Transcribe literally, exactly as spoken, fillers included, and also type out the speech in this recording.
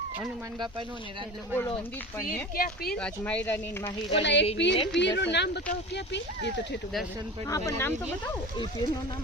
હનુમાન બાપાનું અને રાંદલમાનું મંદિર પણ છે. ક્યાં પીર? તો આજ માયરાની ને માહિરાની ઓલા એક પીર બેયની પીર નું નામ બતાવો, ક્યાં પીર? એ તો ઠેઠ દર્શન પણ હા, પણ નામ તો બતાવો. એ પીરનું નામ.